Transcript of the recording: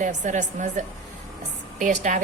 સરસ મજા ટેસ્ટ આવે.